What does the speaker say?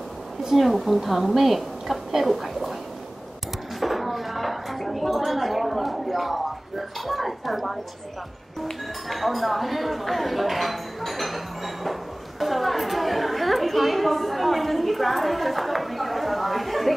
해질녘을 본 다음에 카페로 갈 거예요.